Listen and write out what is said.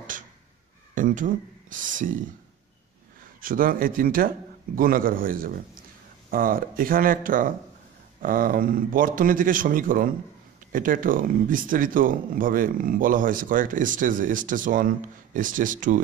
Into C. সুতরাং এই তিনটা গুণাকার হয়ে যাবে। আর এখানে একটা বর্তনী থেকে সমীকরণ, এটা একটু বিস্তারিতভাবে বলা হয়েছে কয়েকটা স্টেজে, stage 1, stage 2।